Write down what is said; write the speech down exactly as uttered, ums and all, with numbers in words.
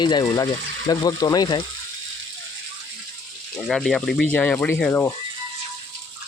જાય એવું લાગે, લગભગ તો નહીં થાય. ગાડી આપણી બીજી અહીંયા પડી છે, જુઓ.